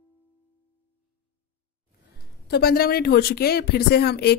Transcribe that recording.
तो 15 मिनट हो चुके हैं, फिर से हम एक